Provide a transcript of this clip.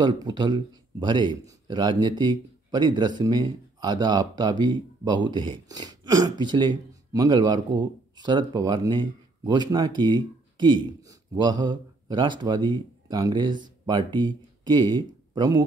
उथल पुथल भरे राजनीतिक परिदृश्य में आधा हफ्ता भी बहुत है। पिछले मंगलवार को शरद पवार ने घोषणा की कि वह राष्ट्रवादी कांग्रेस पार्टी के प्रमुख।